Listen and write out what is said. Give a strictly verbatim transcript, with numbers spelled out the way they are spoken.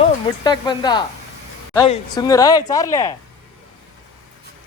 ಮುಟ್ಟಕ್ ಬಂದ. ಏಯ್ ಸುಮ್ಮನೆ, ಏಯ್ ಚಾರ್ಲೆ.